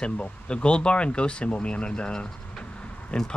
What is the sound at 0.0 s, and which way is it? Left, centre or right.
Speech, left.